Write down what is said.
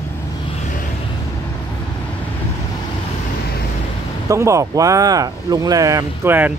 ต้องบอกว่าโรงแรมแกรนด์